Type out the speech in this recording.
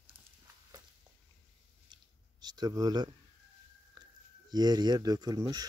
İşte böyle yer yer dökülmüş.